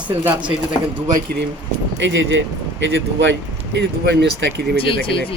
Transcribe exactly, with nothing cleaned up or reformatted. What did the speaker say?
যাচ্ছে। এই যে দেখেন দুবাই ক্রিম, এই যে এই যে এই যে দুবাই, এই যে দুবাই মেস্তা ক্রিম, এই যে দেখেন।